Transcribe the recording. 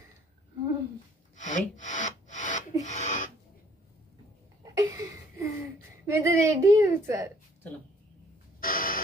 Ready? मैं तो ready हूँ सर। चलो।